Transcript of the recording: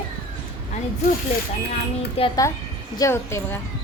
आणि झोपलेत आणि आम्ही इथे आता जेवते बघा.